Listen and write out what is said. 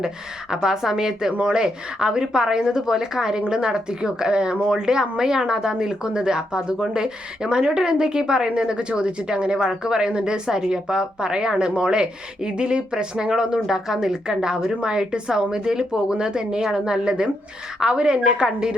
അപ്പൊ ആ സമയത്ത് മോളെ അവർ പറയുന്നത് പോലെ കാര്യങ്ങൾ നടത്തിക്കോ, മോളുടെ അമ്മയാണ് അതാ നിൽക്കുന്നത്. അപ്പൊ അതുകൊണ്ട് മനുവേട്ടൻ എന്തൊക്കെയാ പറയുന്നതെന്നൊക്കെ ചോദിച്ചിട്ട് അങ്ങനെ വഴക്ക് പറയുന്നുണ്ട് സരി. അപ്പൊ പറയാണ്, മോളെ ഇതിൽ പ്രശ്നങ്ങളൊന്നും ഉണ്ടാക്കാൻ നിൽക്കണ്ട, അവരുമായിട്ട് സൗമ്യതയിൽ പോകുന്നത് തന്നെയാണ് നല്ലത്. അവരെന്നെ കണ്ടിരുന്നു.